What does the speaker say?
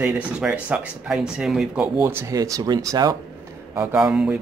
See, this is where it sucks the paint in. We've got water here to rinse out our gun. We've